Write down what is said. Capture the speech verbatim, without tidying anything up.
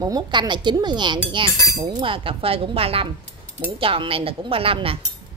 Muỗng múc canh là chín mươi ngàn chị nha. Muỗng cà phê cũng ba mươi lăm, muỗng tròn này là cũng ba mươi lăm nè.